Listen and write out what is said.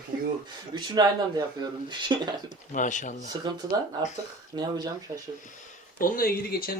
Yuh. Üçünü aynı anda yapıyorum düşün yani. Maşallah. Sıkıntıdan artık ne yapacağımı şaşırdım. Onunla ilgili geçen